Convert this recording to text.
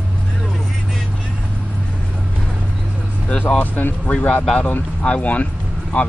There's Austin. Rewrap battled. I won.